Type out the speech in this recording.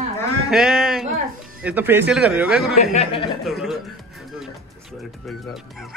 हैं? ये तो फेशियल कर रहे हो क्या गुरुजी?